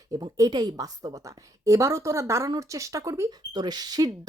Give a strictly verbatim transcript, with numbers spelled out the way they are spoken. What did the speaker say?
এবং এটাই বাস্তবতা। এবারও তোরা দাঁড়ানোর চেষ্টা করবি, তোরে সিদ্ধ।